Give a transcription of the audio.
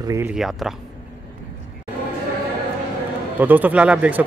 Rail यात्रा। तो दोस्तों फिलहाल आप देख सकते